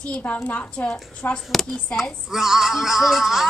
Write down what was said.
About not to trust what he says. He told him.